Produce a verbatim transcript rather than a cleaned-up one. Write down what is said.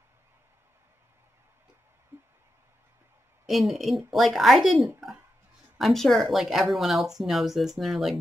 In, in like, I didn't, I'm sure like everyone else knows this and they're like,